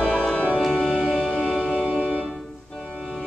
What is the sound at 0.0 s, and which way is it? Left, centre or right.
Music, left.